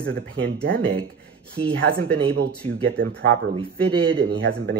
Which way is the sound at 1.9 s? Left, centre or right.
Right.